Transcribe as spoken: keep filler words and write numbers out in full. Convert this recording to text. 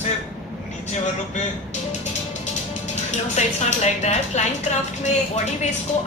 से नीचे वालों पे। No sir, it's not like that. Flying craft में बॉडी वेस्ट को।